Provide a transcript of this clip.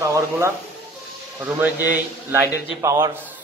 পাওয়ারগুলা রুমের যে লাইটের যে পাওয়ার।